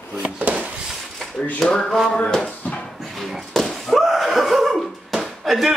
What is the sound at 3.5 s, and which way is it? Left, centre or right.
Slap, centre.